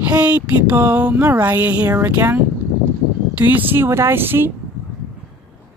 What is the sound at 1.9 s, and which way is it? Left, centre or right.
Speech, right.